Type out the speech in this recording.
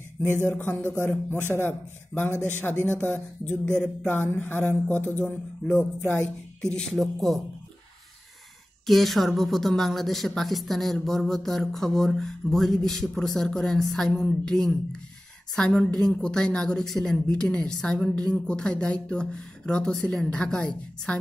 Major Khandakar Mosharraf. Bangladesh স্বাধীনতা যুদ্ধের প্রাণ হারান কতজন লোক? প্রায় 30 লক্ষ। কে সর্বপ্রথম বাংলাদেশে পাকিস্তানের বর্বরতার খবর বহির্বিশ্বে প্রচার করেন? Simon Dring. Simon Dring কোথায় নাগরিক ছিলেন? ব্রিটেনের। সাইমন ড্রিং কোথায় দায়িত্বরত ছিলেন? ঢাকায়।